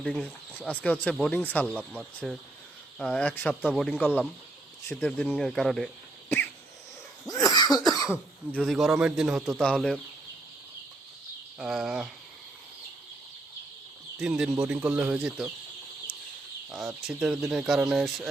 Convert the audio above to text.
আজকে হচ্ছে বোর্ডিং ছাড়লাম, হচ্ছে এক সপ্তাহ বোর্ডিং করলাম শীতের দিনের কারণে। যদি গরমের দিন হতো তাহলে 3 দিন বোর্ডিং করলে হয়ে যেত। আর শীতের দিনের কারণে।